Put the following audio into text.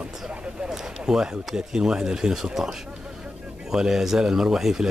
31/1/2016، ولا يزال المروحي في.